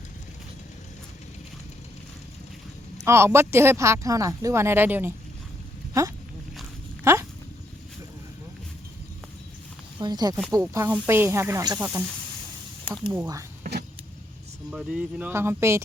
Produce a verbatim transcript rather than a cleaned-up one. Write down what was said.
ออกเบิดติเฮ้ยพักเฮาน่ะหรือว่าในได้เดียวนี่ ฮะ ฮะ โอ้ยแท็กเพิ่นปลูกผักหอมเปย์ค่ะพี่น้องก็พักกัน ผักบัว สำบายดีพี่น้อง ผักหอมเปย์